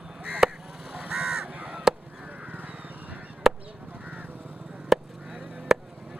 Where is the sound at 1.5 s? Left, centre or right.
Right.